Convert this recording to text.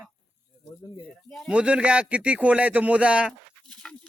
मोजून घ्या किती खोल आहे तो मोजा.